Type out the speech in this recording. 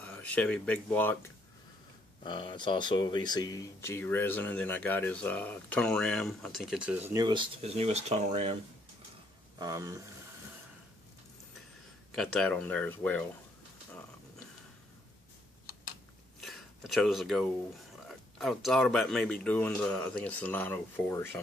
Chevy Big Block. It's also a VCG resin, and then I got his tunnel ram. I think it's his newest tunnel ram. Got that on there as well. I chose to go. I thought about maybe doing the, I think it's the 904 or something.